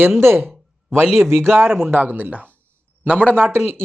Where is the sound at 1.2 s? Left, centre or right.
Right.